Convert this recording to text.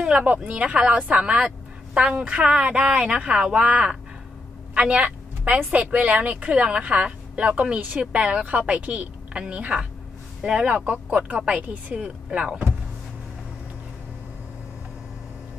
ระบบนี้นะคะเราสามารถตั้งค่าได้นะคะว่า อันเนี้ยแป้งเซตไว้แล้วในเครื่องนะคะเราก็มีชื่อแป้งแล้วก็เข้าไปที่อันนี้ค่ะ แล้วเราก็กดเข้าไปที่ชื่อเรา